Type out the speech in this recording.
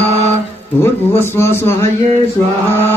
भूर्भुवस्व स्वाहाये स्वाहा।